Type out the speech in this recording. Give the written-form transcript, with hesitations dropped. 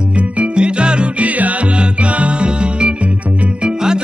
Nitarudi haraka.